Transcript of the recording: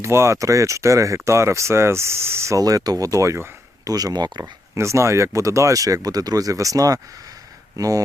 2, 3, 4 гектари все залито водою. Дуже мокро. Не знаю, як буде далі, як буде, друзі, весна. Ну,